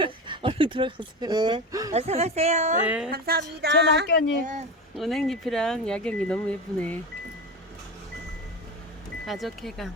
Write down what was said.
얼른 들어가세요. 예. 어서 가세요. 네. 감사합니다. 전화 학교니. 예. 은행잎이랑 야경이 너무 예쁘네. 가족회관.